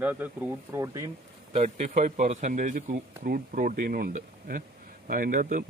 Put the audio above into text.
അതിനകത്ത് crude protein 35% crude പ്രോട്ടീനും ഉണ്ട്. അതിന്റെ അകത്ത്.